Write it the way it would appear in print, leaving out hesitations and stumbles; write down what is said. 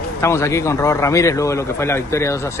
Estamos aquí con Robert Ramírez luego de lo que fue la victoria 2-0.